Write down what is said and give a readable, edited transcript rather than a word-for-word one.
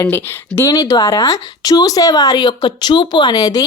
దీని ద్వారా చూసేవారి యొక్క చూపు అనేది.